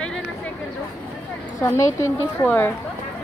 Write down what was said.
Sa May 24.